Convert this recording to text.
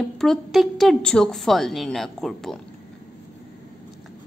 প্রত্যেকটার যোগফল নির্ণয় করব।